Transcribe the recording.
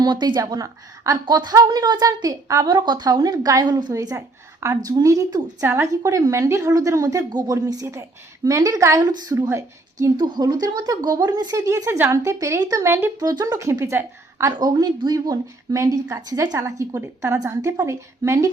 মতেই যাব না। আর কথা অগ্নির অজান্তে আবারও কথা অগ্নির গায়ে হলুদ হয়ে যায়। আর জুনি ঋতু চালাকি করে ম্যান্ডির হলুদের মধ্যে গোবর মিশিয়ে দেয়। ম্যান্ডির গায়ে হলুদ শুরু হয়, কিন্তু হলুদের মধ্যে গোবর মিশিয়ে দিয়েছে জানতে পেরেই তো ম্যান্ডি প্রচণ্ড খেপে যায়। আর অগ্নির দুই বোন ম্যান্ডির কাছে যায় চালাকি করে। তারা জানতে পারে ম্যান্ডি।